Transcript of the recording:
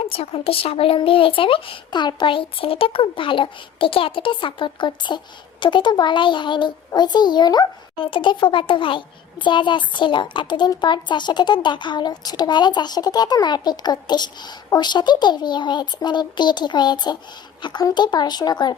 যখন তুই স্বাবলম্বী হয়ে যাবে তারপরে। এই ছেলেটা খুব ভালো, তোকে এতটা সাপোর্ট করছে। তোকে তো বলাই হয়নি, ওই যে ইয়োনো, মানে তোদের ফুফাতো ভাই যে আজ আসছিল, এতদিন পর যার সাথে তোর দেখা হলো, ছোটবেলায় যার সাথে তুই এত মারপিট করতিস, ওর সাথেই তোর বিয়ে হয়েছে, মানে বিয়ে ঠিক হয়েছে। এখন তুই পড়াশোনা করবি।